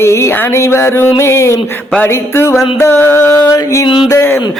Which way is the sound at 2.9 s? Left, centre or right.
Left.